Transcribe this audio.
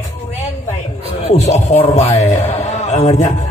Sohor bae. Ngertinya.